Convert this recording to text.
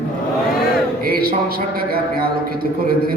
এই সংসারটাকে আপনি আলোকিত করে দেন।